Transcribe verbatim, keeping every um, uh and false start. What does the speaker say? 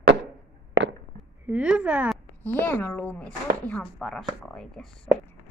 Hyvä. Hieno lumi, se on ihan paras kaikessa.